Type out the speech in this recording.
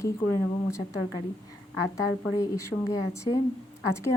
করে নেবো মোচার তরকারি। আর তারপরে এর সঙ্গে আছে আজকে।